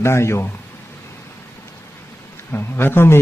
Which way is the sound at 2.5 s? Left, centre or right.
Left.